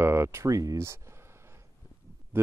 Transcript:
trees.